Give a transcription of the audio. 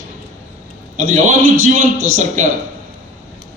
ಅದು ಯಾವಾಗಲೂ ಜೀವಂತ ಸರ್ಕಾರ.